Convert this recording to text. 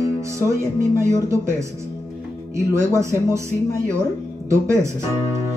Sol es mi mayor dos veces. Y luego hacemos si mayor dos veces.